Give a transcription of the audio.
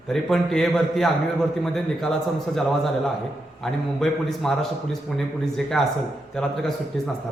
तरी पण TA भरती, अग्निवीर भरतीमध्ये निकालाचा नुसार जलवा झालेला आहे आणि Mumbai police, Maharashtra police, Pune police जे काय असेल त्याला तर काय सुट्टीच नसणार.